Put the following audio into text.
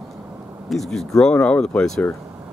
He's just growing all over the place here.